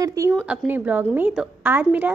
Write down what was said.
करती हूँ अपने ब्लॉग में। तो आज मेरा